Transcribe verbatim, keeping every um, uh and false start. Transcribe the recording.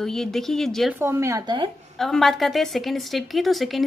तो ये देखिए, ये जेल फॉर्म में आता है। अब हम बात करते हैं सेकेंड स्टेप की। तो सेकेंड